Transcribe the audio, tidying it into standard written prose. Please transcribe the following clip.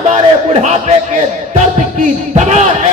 हमारे बुढ़ापे के दर्द की दवा है।